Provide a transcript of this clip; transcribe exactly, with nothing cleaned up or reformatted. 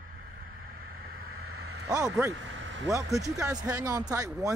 Oh, great. Well, could you guys hang on tight one